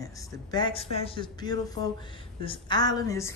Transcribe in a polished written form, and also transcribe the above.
The backsplash is beautiful. This island is